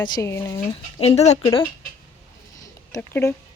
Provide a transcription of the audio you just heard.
ചെയ്യണേ? എന്ത് തക്കിടോ തക്കിടോ?